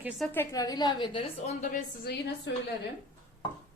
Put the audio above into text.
Gerekirse tekrar ilave ederiz. Onu da ben size yine söylerim.